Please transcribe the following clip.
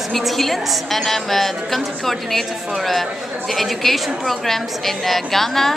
Miet Chielens and I'm the country coordinator for the education programs in Ghana.